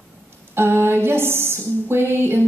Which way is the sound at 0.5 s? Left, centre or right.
Right.